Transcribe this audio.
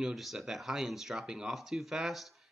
Notice that that high end's dropping off too fast.